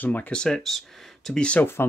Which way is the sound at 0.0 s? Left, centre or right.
Left.